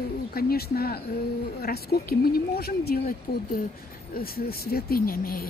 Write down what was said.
Конечно, раскопки мы не можем делать под святынями.